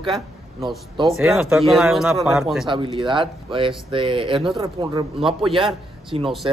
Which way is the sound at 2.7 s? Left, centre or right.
Centre.